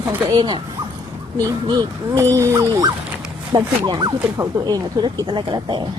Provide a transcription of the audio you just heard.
ของตัวเองอ่ะ มีบางสิ่งอย่างที่เป็นของตัวเองอะธุรกิจอะไรก็แล้วแต่